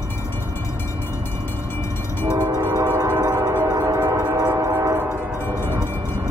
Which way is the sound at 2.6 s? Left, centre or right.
Right.